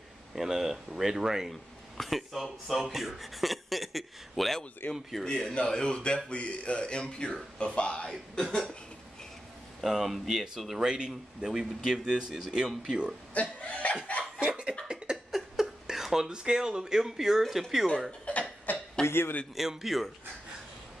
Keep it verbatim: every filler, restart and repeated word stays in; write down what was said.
And uh, Red Rain. So, so pure. Well, that was impure. Yeah, no, it was definitely uh, impure. A five. Um, yeah, so the rating that we would give this is impure. On the scale of impure to pure, we give it an impure.